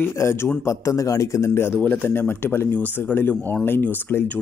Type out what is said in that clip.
June 10 കാണിക്കുന്നുണ്ട്. അതുപോലെ തന്നെ മറ്റ് പല ന്യൂസുകളിലും ഓൺലൈൻ ന്യൂസുകളിൽ ജൂൺ